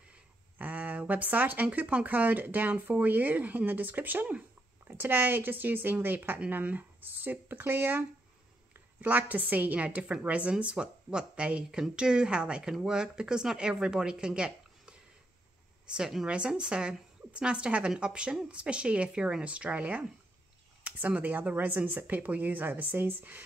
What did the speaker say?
website and coupon code down for you in the description. But today, just using the Platinum SuperClear. I'd like to see, you know, different resins, what they can do, how they can work, because not everybody can get certain resins. So it's nice to have an option, especially if you're in Australia. Some of the other resins that people use overseas.